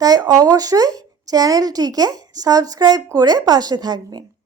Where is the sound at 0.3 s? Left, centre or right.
Right.